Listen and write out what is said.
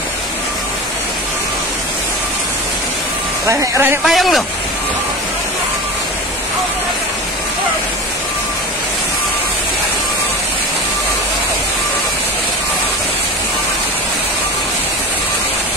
Renek payung lho.